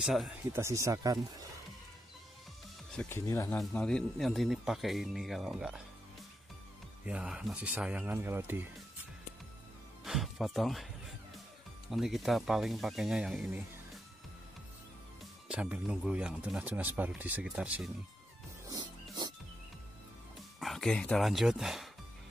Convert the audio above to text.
Kita sisakan seginilah, nanti ini pakai ini, kalau enggak ya masih sayangan kalau dipotong. Nanti kita paling pakainya yang ini sambil nunggu yang tunas-tunas baru di sekitar sini. Oke, kita lanjut.